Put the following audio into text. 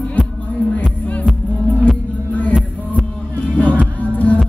ไว้ไม่ส่งผมมีเงินไม่พอ ก็อาจจะ